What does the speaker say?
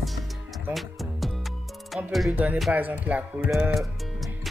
Donc, on peut lui donner par exemple la couleur.